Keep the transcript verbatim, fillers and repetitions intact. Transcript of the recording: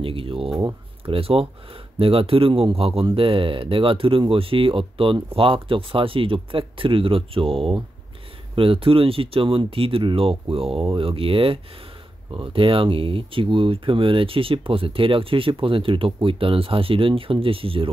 얘기죠. 그래서 내가 들은 건 과거인데 내가 들은 것이 어떤 과학적 사실이죠. 팩트를 들었죠. 그래서 들은 시점은 did를 넣었고요. 여기에 어, 대양이 지구 표면의 칠십 퍼센트, 대략 칠십 퍼센트를 덮고 있다는 사실은 현재 시제로.